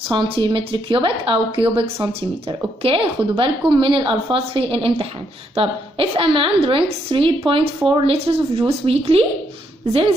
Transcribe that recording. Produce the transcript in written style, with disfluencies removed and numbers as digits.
Centimeter cubic أو cubic centimeter. Okay، خدوا بالكم من الألفاظ في الامتحان. طب if a man drinks 3.4 liters of juice weekly, then.